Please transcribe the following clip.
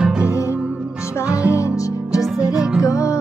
Inch by inch, just let it go.